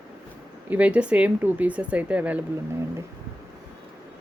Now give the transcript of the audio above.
ఇవైతే same 2 pieces అయితే available ఉన్నాయండి.